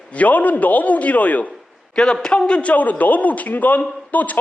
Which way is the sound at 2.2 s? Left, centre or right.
Centre.